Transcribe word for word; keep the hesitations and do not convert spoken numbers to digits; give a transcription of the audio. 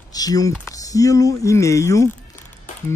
De um quilo e meio.